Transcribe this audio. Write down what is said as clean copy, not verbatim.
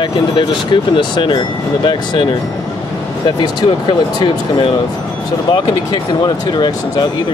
Back into, there's a scoop in the center, in the back center, that these two acrylic tubes come out of. So the ball can be kicked in one of two directions, out either